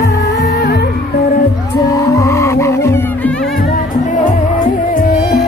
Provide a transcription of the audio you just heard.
Raja.